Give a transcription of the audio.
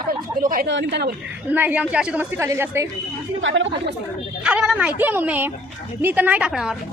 ते लोक आहेत ना निमतानावर. नाही, आमची अशीच मस्ती चाललेली असते. काय पण नको फालतू मस्ती. अरे, मला माहिती आहे मम्मी, मी तर नाही टाकणार.